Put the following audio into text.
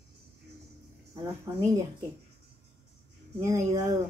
A las familias que me han ayudado.